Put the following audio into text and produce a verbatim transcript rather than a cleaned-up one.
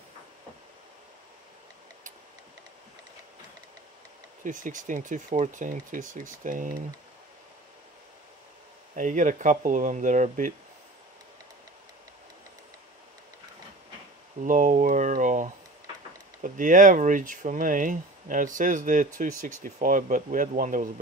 two sixteen, two fourteen, two sixteen. Now you get a couple of them that are a bit lower, or but the average for me, now it says they're two sixty-five, but we had one that was about